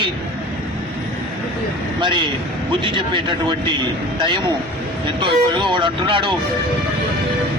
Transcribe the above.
మరి బుద్ధి చెప్పేటటువంటి టైము ఎంతో. వాడు అంటున్నాడు.